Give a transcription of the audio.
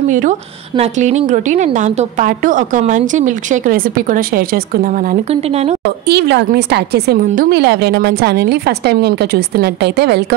మీరు నా cleaning routine and దాంతోపాటు ఒక మంచి milk shake recipe కూడా షేర్ చేసుకుందామని అనుకుంటున్నాను. ఈ వ్లాగ్ని స్టార్ట్ చేసే ముందు మీరు ఎవరైనా మన ఛానల్ని ఫస్ట్ టైం కనుక చూస్తున్నట్టయితే welcome.